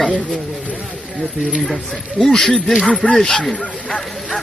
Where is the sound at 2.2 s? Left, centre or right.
Centre.